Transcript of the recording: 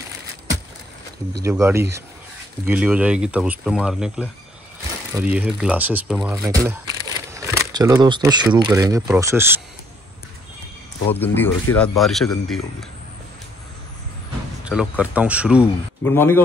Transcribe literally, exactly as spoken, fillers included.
जब गाड़ी गीली हो जाएगी तब उस पर मारने के लिए, और ये है ग्लासेस पे मारने के लिए। चलो दोस्तों शुरू करेंगे प्रोसेस। बहुत गंदी हो रखी, रात बारिश से गंदी होगी। चलो करता हूँ शुरू। Good morning.